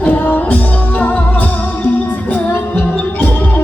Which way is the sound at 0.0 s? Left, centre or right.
Left.